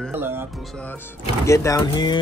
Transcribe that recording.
I love applesauce. Get down here.